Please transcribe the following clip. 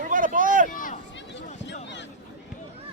볼 봐라 볼!